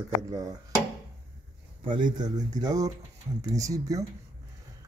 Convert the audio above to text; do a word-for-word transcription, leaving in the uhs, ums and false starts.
Sacar la paleta del ventilador en principio.